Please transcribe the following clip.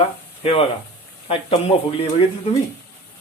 हे बघा, काय टम्म फुगली, बघितली तुम्ही?